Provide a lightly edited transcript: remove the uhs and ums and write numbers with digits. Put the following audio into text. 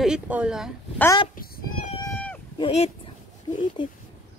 You eat all, huh? Ups! You eat. You eat it.